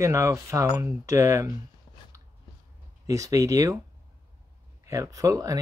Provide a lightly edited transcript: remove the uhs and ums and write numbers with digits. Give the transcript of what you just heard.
You now found this video helpful and